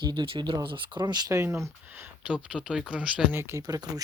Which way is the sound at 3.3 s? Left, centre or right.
Right.